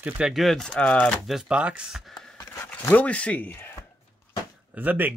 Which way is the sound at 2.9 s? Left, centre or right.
Left.